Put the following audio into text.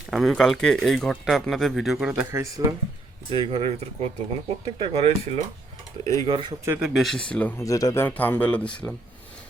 আমি কালকে এই ঘরটা আপনাদের ভিডিও করে দেখাইছিলাম যে এই ঘরের ভিতর কত, মানে প্রত্যেকটা ঘরেই ছিল, তো এই ঘরে সবচাইতে বেশি ছিল, যেটাতে আমি থাম্বনেলও দিছিলাম।